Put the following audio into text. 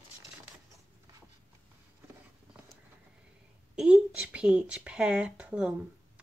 Each peach, pear, plum.